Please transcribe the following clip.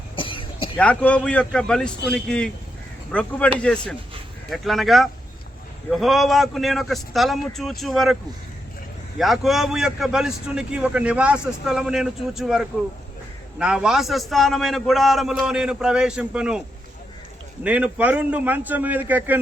యాకోబు యొక్క బలిష్ఠునికి మొక్కుబడి చేశాను. ఎట్లనగా, యెహోవాకు నేను ఒక స్థలము చూచు వరకు, యాకోబు యొక్క బలిష్ఠునికి ఒక నివాస స్థలము నేను చూచు వరకు, నా వాసస్థానమైన గుడారములో నేను ప్రవేశింపను. నేను పరుండు మంచం మీదకి ఎక్కను.